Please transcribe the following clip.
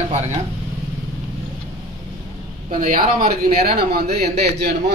பாருங்கள். இப்போ அந்த ஏரோ மார்க்கு நேராக நம்ம வந்து எந்த எட்ஜ் வேணுமோ.